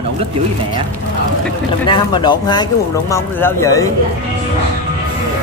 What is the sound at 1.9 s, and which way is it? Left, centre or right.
A woman's voice, centre.